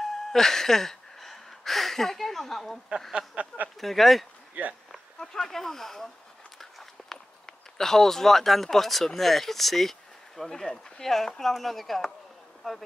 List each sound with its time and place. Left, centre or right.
0.0 s gasp: centre
3.3 s speech: right
3.8 s speech: centre